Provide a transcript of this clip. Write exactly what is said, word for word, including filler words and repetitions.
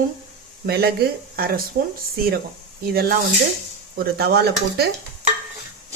மிளகு, அரை ஸ்பூன் சீரகம். இதெல்லாம் வந்து ஒரு தவாவில் போட்டு.